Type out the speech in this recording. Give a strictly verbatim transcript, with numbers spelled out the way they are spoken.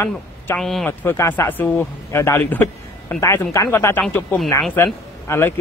ចង់ធ្វើការសាកសួរដាលីដូចប៉ុន្តែសំខាន់គាត់ថាចង់ជួបពុំណាំងសិនឥឡូវ។